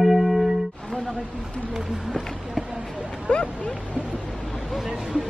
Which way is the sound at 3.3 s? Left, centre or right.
Left.